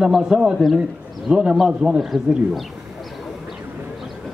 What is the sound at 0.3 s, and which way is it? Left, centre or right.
A man's voice, centre.